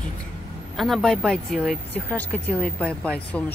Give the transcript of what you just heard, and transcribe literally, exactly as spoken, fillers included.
Она bye-bye делает. Зехрашка делает bye-bye, солнышко.